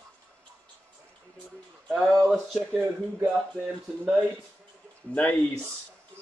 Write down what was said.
Let's check out who got them tonight. Nice.